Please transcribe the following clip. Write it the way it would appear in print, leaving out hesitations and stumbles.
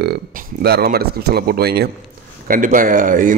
தாராளமாக டிஸ்கிரிப்ஷனில் போட்டு வைங்க. கண்டிப்பாக.